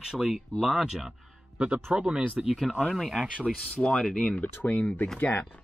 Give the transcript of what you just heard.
Actually larger, but the problem is that you can only actually slide it in between the gap.